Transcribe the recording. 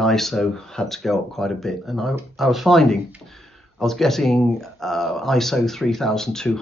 ISO had to go up quite a bit, and I was finding I was getting ISO 3200.